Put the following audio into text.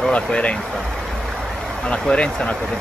Parola coerenza, ma la coerenza è una cosa.